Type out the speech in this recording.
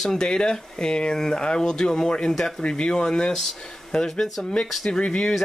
Some data, and I will do a more in-depth review on this. Now, there's been some mixed reviews.